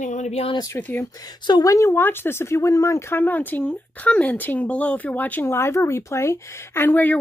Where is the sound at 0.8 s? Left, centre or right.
Left.